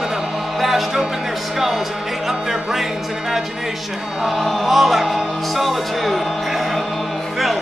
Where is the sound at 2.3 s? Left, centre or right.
Centre.